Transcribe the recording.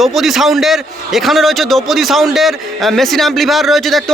দ্রৌপদী সাউন্ডের, এখানে রয়েছে দ্রৌপদী সাউন্ডের মেশিন অ্যাম্পলিফায়ার রয়েছে দেখতে।